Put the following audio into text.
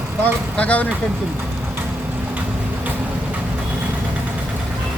സഖാവിനെ ക്ഷണിക്കുന്നു.